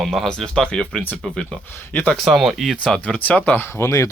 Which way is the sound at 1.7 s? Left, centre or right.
Left.